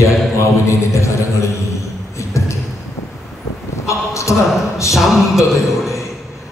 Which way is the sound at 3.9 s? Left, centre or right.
Left.